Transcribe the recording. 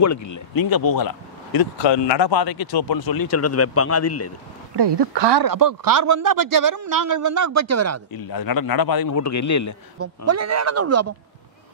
உங்களுக்கு இல்லை, நீங்கள் போகலாம். இது நடப்பாதைக்கு சோப்புன்னு சொல்லி சொல்றது வைப்பாங்க, அது இல்லை. இது இது கார். அப்போ கார் வந்தால் பச்சை வரும், நாங்கள் வந்தால் பச்சை வராது. இல்லை, அது நடப்பாதைக்கு போட்டுருக்க. இல்லை இல்லை, நடந்து அப்போ.